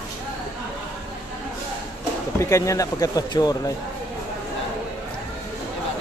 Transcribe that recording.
Tapi kayaknya ndak pakai tocor lai.